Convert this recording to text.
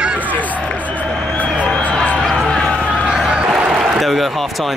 There we go, half time.